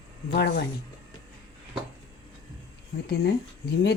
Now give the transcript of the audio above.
વાળવાની. હવે તેને ધીમે.